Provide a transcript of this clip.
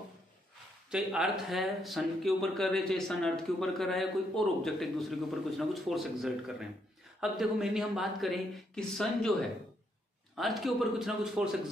चाहे अर्थ है सन के ऊपर कर रहे हैं, चाहे सन अर्थ के ऊपर कर रहा है, कोई और ऑब्जेक्ट एक दूसरे के ऊपर कुछ ना कुछ फोर्स एक्सर्ट कर रहे हैं। अब देखो मेनली हम बात करें कि सन जो है अर्थ के ऊपर कुछ ना कुछ फोर्स।